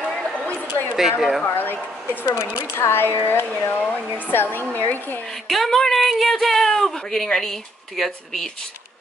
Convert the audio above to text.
Always look like a They do. Car. Like it's for when you retire, you know, and you're selling Mary Kay. Good morning, YouTube! We're getting ready to go to the beach.